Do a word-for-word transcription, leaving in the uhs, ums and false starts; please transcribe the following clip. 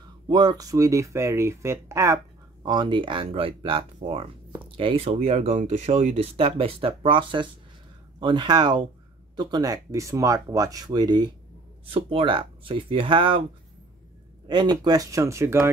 Works with the FerryFit app on the Android platform. Okay, so we are going to show you the step-by-step process on how to connect the smartwatch with the support app. So if you have any questions regarding